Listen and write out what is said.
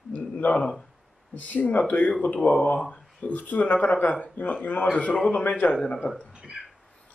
だから、神話という言葉は、普通なかなか今までそれほどメジャーじゃなかった。